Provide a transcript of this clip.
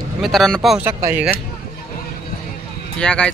मित्रांनो, पाहू शकता ही गाय, या गाय.